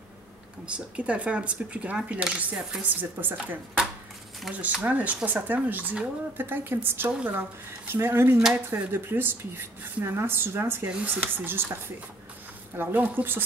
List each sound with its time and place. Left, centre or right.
0.7 s speech: centre
4.5 s speech: right
12.7 s speech: right